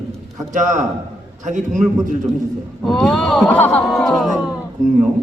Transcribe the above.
각자 자기 동물 포즈를 좀 해주세요. 저는 공룡.